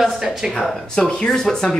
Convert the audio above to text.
Just at Chick-fil-A. Happen. So here's what some people